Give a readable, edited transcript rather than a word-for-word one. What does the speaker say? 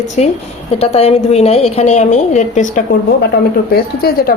এটা তাই আমি ধুই নাই। এখানে আমি রেড পেস্টটা করব বা টমেটো পেস্ট, যে যেটা।